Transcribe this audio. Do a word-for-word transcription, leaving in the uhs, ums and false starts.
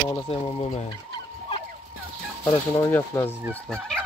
Xohlasa yomon bo'lmaydi. Mana shunaqa gaplar, aziz do'stlar.